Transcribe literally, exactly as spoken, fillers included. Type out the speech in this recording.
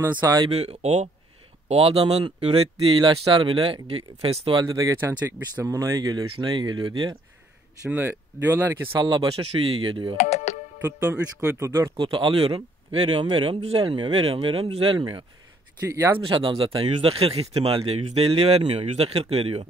Sahibi o. O adamın ürettiği ilaçlar bile festivalde de geçen çekmiştim. Buna iyi geliyor, şuna iyi geliyor diye. Şimdi diyorlar ki salla başa şu iyi geliyor. Tuttum üç kutu dört kutu alıyorum. Veriyorum veriyorum düzelmiyor. Veriyorum veriyorum düzelmiyor. Ki yazmış adam zaten yüzde kırk ihtimal diye. yüzde elli vermiyor. yüzde kırk veriyor.